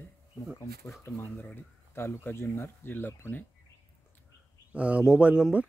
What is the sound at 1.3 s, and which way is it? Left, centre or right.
Speech, left.